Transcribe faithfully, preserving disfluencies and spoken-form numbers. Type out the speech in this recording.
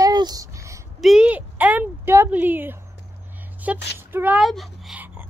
S B M W. Subscribe.